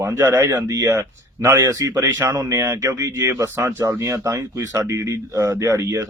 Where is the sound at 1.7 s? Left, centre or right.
Right.